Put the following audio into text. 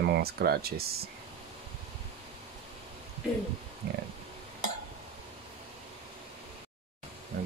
Mga scratches. Yan.